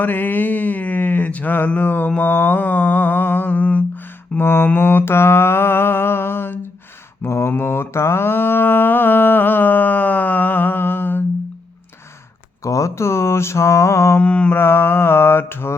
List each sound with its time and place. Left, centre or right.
0.0 s a sound: left
7.2 s mantra: left
12.6 s mantra: left
14.2 s mantra: centre
14.5 s mantra: left